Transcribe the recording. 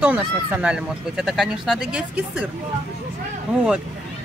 Что у нас национально может быть? Это, конечно, адыгейский сыр. Вот.